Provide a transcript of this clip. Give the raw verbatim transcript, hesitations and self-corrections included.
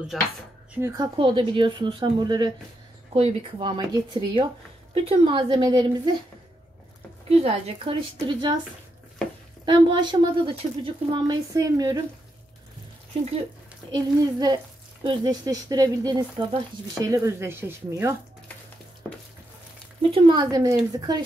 Olacağız. Çünkü kakao da biliyorsunuz hamurları koyu bir kıvama getiriyor. Bütün malzemelerimizi güzelce karıştıracağız. Ben bu aşamada da çırpıcı kullanmayı sevmiyorum. Çünkü elinizle özdeşleştirebildiğiniz kadar hiçbir şeyle özdeşleşmiyor. Bütün malzemelerimizi karıştıracağız.